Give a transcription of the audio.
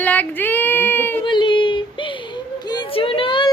লাগছে বলি, কি।